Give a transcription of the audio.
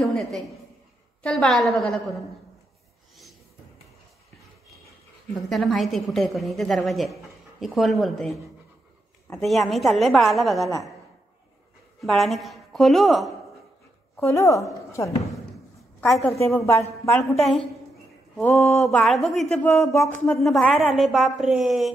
घेऊन येते. चल बाळाला बघायला करून. बघ, त्याला माहिती आहे कुठे आहे करून. इथे दरवाजा आहे, ही खोल बोलतोय. आता हे आम्ही चाललोय बाळाला बघायला. बाळाने खोलू खोलू, चल. काय करते बघ बाळ. बाळ कुठं आहे? हो, बाळ बघ इथं बॉक्समधनं बाहेर आले. बापरे.